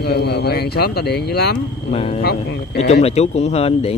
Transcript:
Rồi hàng xóm ta điện dữ lắm. Mà khóc, nói chung là chú cũng hên điện.